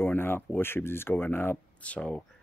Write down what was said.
Going up, warships is going up. So.